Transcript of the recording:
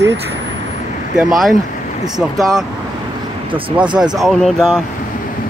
Seht, der Main ist noch da, das Wasser ist auch noch da.